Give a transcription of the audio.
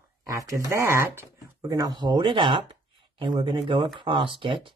After that, we're going to hold it up and we're going to go across it.